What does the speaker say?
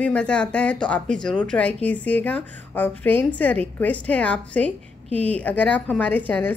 भी मज़ा आता है, तो आप भी ज़रूर ट्राई कीजिएगा। और फ्रेंड्स, रिक्वेस्ट है आपसे कि अगर आप हमारे चैनल